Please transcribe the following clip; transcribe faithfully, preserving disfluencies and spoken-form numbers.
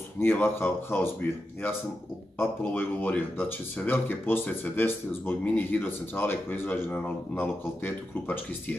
Nije ovakav haos bio. Ja sam apelovao i govorio da će se velike posljedice desiti zbog mini hidrocentrale koja je izgrađena na, na lokalitetu Krupački Stijed.